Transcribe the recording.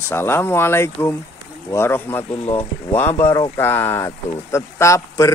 Assalamualaikum warahmatullahi wabarakatuh. Tetap.